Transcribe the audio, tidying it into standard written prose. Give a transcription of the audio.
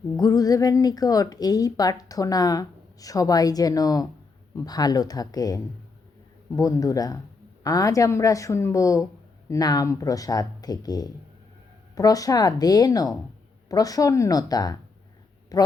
গুরুদেবের নিকট এই প্রার্থনা, সবাই যেন ভালো থাকেন। বন্ধুরা, আজ আমরা শুনব নাম প্রসাদ থেকে। প্রসাদেন প্রসন্নতা।